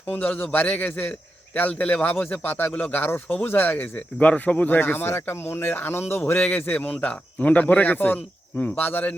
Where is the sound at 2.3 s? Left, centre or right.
Left.